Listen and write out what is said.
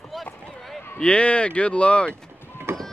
Yeah, good luck.